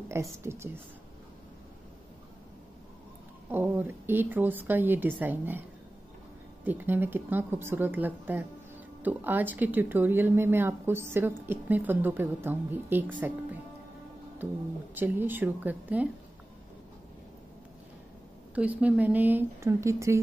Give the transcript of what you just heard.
S stitches और 8 रोज का ये डिज़ाइन है। देखने में कितना खूबसूरत लगता है। तो आज के ट्यूटोरियल में मैं आपको सिर्फ इतने फंदों पे बताऊंगी, एक सेट पे। तो चलिए शुरू करते हैं। तो इसमें मैंने 23